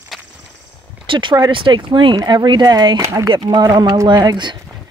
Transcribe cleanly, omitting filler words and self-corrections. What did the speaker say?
To try to stay clean every day, I get mud on my legs.